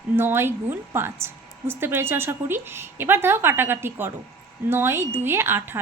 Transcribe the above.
9 গুণ 5। বুঝতে পেরেছো আশা করি? এবার দেখো কাটাকাটি করো, 9 দুয়ে 18।